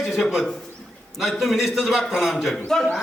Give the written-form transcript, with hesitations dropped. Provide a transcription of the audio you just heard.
शपथ नाही, तुम्ही नुसतंच बघता ना आमच्याकडे.